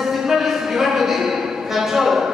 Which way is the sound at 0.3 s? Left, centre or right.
Centre.